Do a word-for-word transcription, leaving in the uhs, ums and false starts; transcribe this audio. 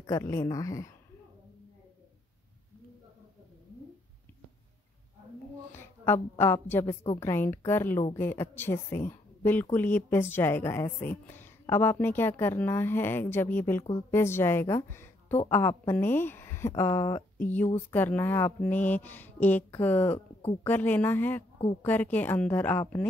कर लेना है। अब आप जब इसको ग्राइंड कर लोगे अच्छे से, बिल्कुल ये पिस जाएगा ऐसे। अब आपने क्या करना है, जब ये बिल्कुल पिस जाएगा तो आपने यूज़ करना है, आपने एक कुकर लेना है। कुकर के अंदर आपने।